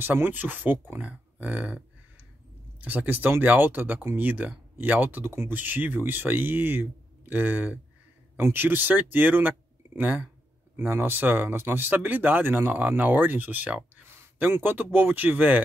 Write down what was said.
Passar muito sufoco, né? Essa questão de alta da comida e alta do combustível, isso aí é um tiro certeiro na nossa estabilidade, na ordem social. Então, enquanto o povo tiver